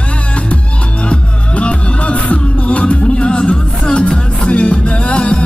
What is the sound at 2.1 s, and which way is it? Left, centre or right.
Music, left.